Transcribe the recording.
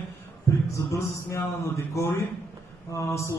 За бърза смяна на декори.